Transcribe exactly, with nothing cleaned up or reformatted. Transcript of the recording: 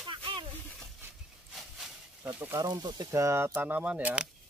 Satu karung untuk tiga tanaman ya.